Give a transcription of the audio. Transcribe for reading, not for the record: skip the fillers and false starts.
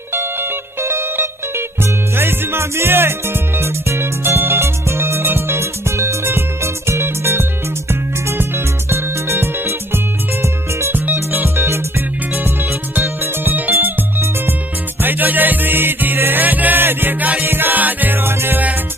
Joyce mamie. Maitũ Joyce ndirĩ hĩndĩ niĩ ngariganĩrwo nĩwe.